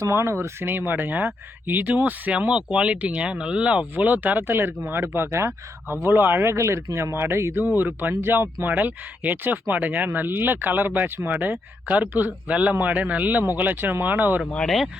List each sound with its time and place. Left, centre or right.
0.0 s speech: right
0.7 s speech: right
2.3 s speech: centre
3.9 s speech: right
7.8 s speech: right